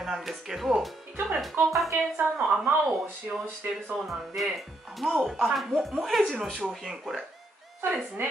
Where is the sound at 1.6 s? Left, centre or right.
Right.